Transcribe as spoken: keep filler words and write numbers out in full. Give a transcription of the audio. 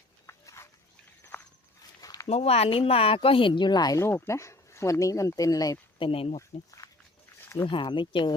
เมื่อวานนี้มาก็เห็นอยู่หลายลูกนะ วันนี้มันเป็นอะไรไปไหนหมดเนี่ย หรือหาไม่เจอ